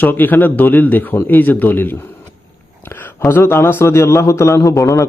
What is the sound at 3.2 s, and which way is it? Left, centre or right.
A man's voice, left.